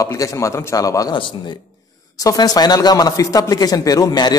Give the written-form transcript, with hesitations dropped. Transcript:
Application మాత్రం చాలా బాగా నచ్చుతుంది. So friends, final గా మన ఫిఫ్త్ అప్లికేషన్ పేరు మ్యారియో.